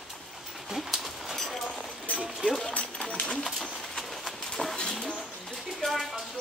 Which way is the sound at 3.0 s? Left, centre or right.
Left.